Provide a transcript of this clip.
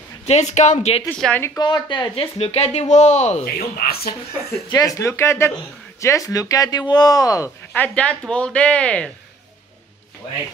Just come get the shiny quarter. Just look at the wall. Hey, jou massa. Just look at the wall. At that wall there. Wait.